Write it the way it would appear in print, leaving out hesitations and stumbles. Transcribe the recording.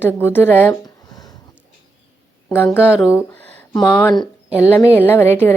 குதிரை, கங்காரு, மான் எல்லாமே எல்லாம் வெரைட்டி.